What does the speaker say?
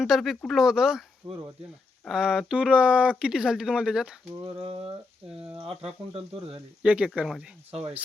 आंतरपीक कुठलं होतं? तूर होती ना. तूर किती झाली तुम्हाला त्याच्यात? तूर 18 क्विंटल तूर झाली. 1 एकरमध्ये? 1.25.